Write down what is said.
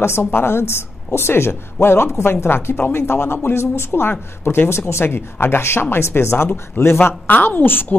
Para antes. Ou seja, o aeróbico vai entrar aqui para aumentar o anabolismo muscular, porque aí você consegue agachar mais pesado, levar a musculatura.